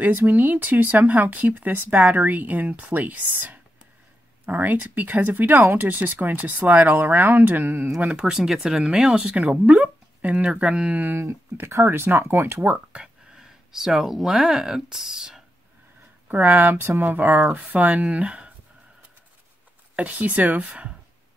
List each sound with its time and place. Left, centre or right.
0.0 s speech: right
8.0 s speech: centre
11.1 s speech: right
12.7 s speech: centre
16.3 s speech: right
20.0 s speech: right